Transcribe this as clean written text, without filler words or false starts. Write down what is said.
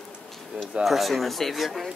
Pressing. Savior.